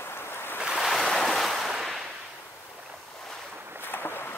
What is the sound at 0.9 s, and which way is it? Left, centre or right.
Waves, centre.